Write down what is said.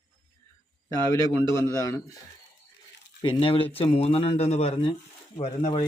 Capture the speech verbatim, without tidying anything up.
രാവിലെ കൊണ്ടുവന്നതാണ്. പിന്നെ വിളിച്ച് മൂന്നെണ്ണം ഉണ്ടെന്ന് പറഞ്ഞ് വരുന്ന വഴി.